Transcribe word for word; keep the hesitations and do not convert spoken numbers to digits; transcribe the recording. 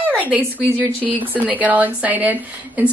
Like they squeeze your cheeks and they get all excited. And